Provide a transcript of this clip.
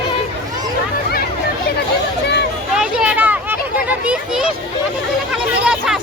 এই যে এরা এক একজনের দিছি, এক একজনে খালি মিডিয়া।